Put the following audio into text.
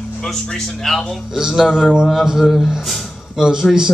Most recent album. This is another one off the most recent.